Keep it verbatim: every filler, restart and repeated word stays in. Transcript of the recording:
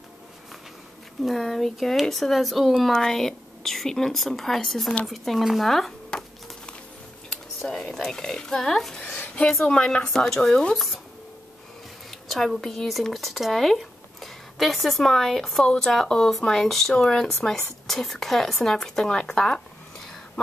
There we go. So there's all my treatments and prices and everything in there. So they go there. Here's all my massage oils, which I will be using today. This is my folder of my insurance, my certificates and everything like that.